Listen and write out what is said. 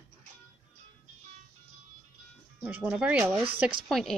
There's one of our yellows, 6.8.